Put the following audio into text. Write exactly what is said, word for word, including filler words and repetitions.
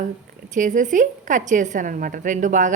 చేసేసి కట్ చేసాను అనమాట. రెండు భాగాలు.